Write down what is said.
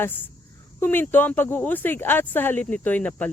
Huminto ang pag-uusig at sa halip nito'y napalitan.